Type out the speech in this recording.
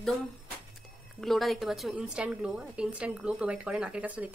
একদম গ্লোটা দেখতে পাচ্ছ, ইনস্ট্যান্ট গ্লো, একটা instant glow provide করে। নাকের কাছটা দেখতে।